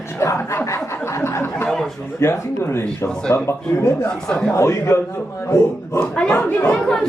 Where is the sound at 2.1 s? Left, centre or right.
Left.